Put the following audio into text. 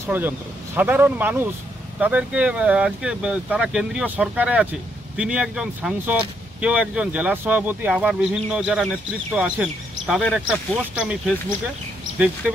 ষড়যন্ত্র। সাধারণ মানুষ তাদেরকে আজকে তারা কেন্দ্রীয় সরকারে আছে, তিনি একজন সাংসদ, কেউ একজন জেলা সভাপতি, আবার বিভিন্ন যারা নেতৃত্ব আছেন তাদের একটা পোস্ট আমি ফেসবুকে দেখতে।